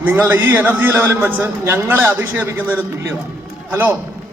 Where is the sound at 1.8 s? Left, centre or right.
Right.